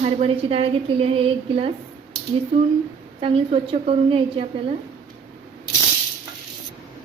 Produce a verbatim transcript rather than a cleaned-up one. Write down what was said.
हरभऱ्याची डाळ घेतलेली आहे एक गिलास, निसून चांगली स्वच्छ करून घ्यायची आपल्याला.